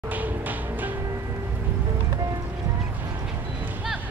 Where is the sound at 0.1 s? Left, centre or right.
Right.